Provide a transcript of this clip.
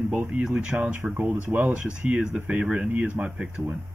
Both easily challenged for gold as well. It's just he is the favorite and he is my pick to win.